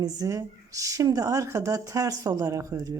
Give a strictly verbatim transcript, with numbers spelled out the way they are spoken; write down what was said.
Şimdi arkada ters olarak örüyoruz.